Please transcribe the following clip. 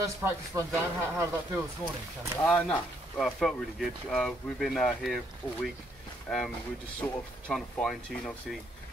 First practice run down, how did that feel this morning, Chandler? No, felt really good. We've been here all week. We're just sort of trying to fine tune, obviously.